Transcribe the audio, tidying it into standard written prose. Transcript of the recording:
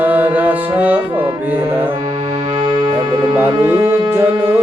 আর আশা হবে না। এমন মানুষ।